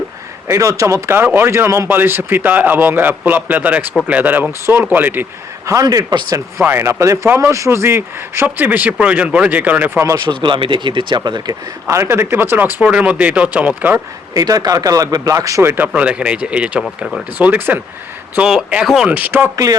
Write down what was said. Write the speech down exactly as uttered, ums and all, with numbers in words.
এটাও চমৎকার, অরিজিনাল মোম পালিশ ফিতা এবং pull up leather, export leather এবং sole quality hundred percent fine. আপনাদের ফর্মাল শুজই সবচেয়ে বেশি প্রয়োজন পড়ে, যে কারণে ফর্মাল শুজগুলো আমি দেখিয়ে দিচ্ছি আপনাদেরকে। আরেকটা দেখতে পাচ্ছেন অক্সফোর্ডের মধ্যে, এটাও চমৎকার। এটা কার কার লাগবে ব্ল্যাক শু, এটা আপনারা দেখেন, এই যে এই যে চমৎকার কোয়ালিটি সোল দেখছেন। তো এখন স্টক ক্লিয়ার।